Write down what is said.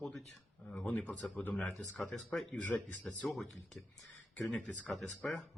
Вони про це повідомляють ТЦК ТСП, і вже після цього тільки керівник ТЦК ТСП.